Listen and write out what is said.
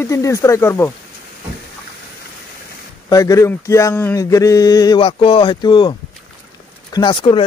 Tin din strike korbo. Pai gari Umkiang, gari Wako heitu. Khynnah skur le.